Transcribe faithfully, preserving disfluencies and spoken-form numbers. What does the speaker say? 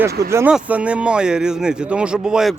Для нас це немає різниці, тому що буває.